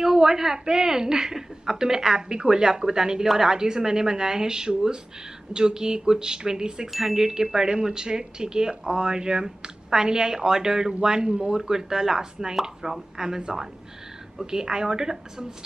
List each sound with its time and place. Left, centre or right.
0.0 s chime: centre
5.5 s speech: centre
6.9 s chime: centre